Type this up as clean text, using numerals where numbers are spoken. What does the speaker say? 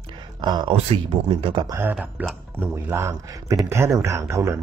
เอา4บวก1เท่ากับ5ดับหลักหน่วยล่าง เป็นแค่แนวทางเท่านั้น